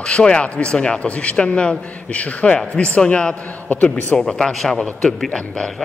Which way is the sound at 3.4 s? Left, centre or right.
Left.